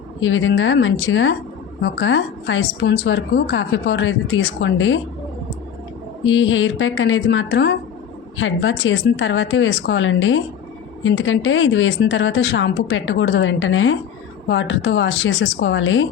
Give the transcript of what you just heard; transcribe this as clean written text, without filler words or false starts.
ఈ విధంగా మంచిగా ఒక 5 స్పూన్స్ వరకు కాఫీ పౌడర్ అయితే తీసుకోండి. ఈ హెయిర్ ప్యాక్ అనేది మాత్రం హెడ్ బాత్ చేసిన తర్వాతే వేసుకోవాలండి. ఎందుకంటే ఇది వేసిన తర్వాత షాంపూ పెట్టకూడదు, వెంటనే వాటర్తో వాష్ చేసేసుకోవాలి.